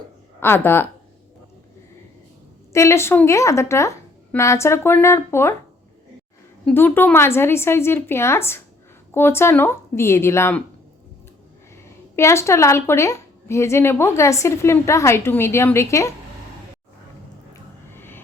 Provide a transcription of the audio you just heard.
আদা। তেলের সঙ্গে আদাটা নাড়াচাড়া করে নেওয়ার পর দুটো মাঝারি সাইজের পেঁয়াজ কোচানো দিয়ে দিলাম। পেঁয়াজটা লাল করে ভেজে নেব, গ্যাসের ফ্লেমটা high to medium রেখে।